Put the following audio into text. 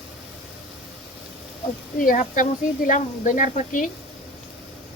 Half চামচই দিলাম ধনিয়ার ফাঁকি।